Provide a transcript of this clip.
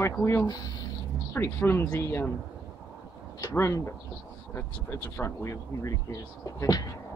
Bike wheel. Pretty flimsy rim, but it's a front wheel. Who really cares? Okay.